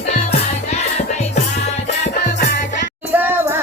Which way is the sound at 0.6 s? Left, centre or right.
Left.